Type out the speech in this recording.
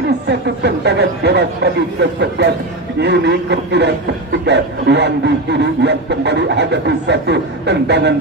Satu tendangan bebas bagi ke-11 Unico kita saksikan Wandi kiri yang kembali hadapi satu tendangan.